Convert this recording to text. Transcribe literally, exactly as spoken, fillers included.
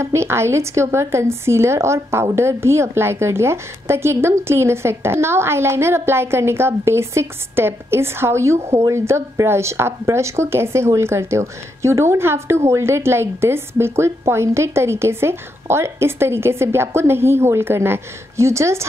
अपनी आईलिड्स के ऊपर कंसीलर और पाउडर भी अप्लाई कर लिया है ताकि एकदम क्लीन इफेक्ट आए। Now eyeliner apply करने का basic step is how you hold the brush. आप ब्रश को कैसे होल्ड करते हो? You don't have to hold it like this, बिल्कुल पॉइंटेड तरीके से, और इस तरीके से भी आपको नहीं होल्ड करना है। You just